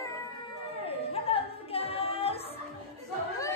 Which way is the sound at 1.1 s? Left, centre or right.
Centre.